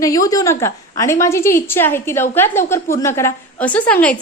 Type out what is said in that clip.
येऊ देऊ नका आणि माझी जी इच्छा आहे ती लवकरात लवकर पूर्ण करा, असं सांगायचं.